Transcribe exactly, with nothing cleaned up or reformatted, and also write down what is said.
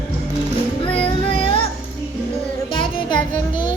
Daddy doesn't.